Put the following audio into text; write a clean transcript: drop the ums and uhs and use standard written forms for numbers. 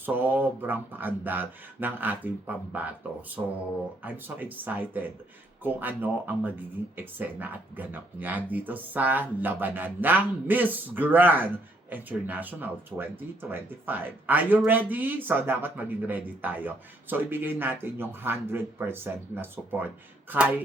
Sobrang paandar ng ating pambato. So, I'm so excited kung ano ang magiging eksena at ganap niya dito sa labanan ng Miss Grand International 2025. Are you ready? So, dapat maging ready tayo. So, ibigay natin yung 100% na support kay